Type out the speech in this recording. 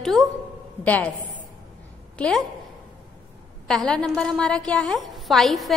To dash. Clear? पहला number हमारा क्या है? 5।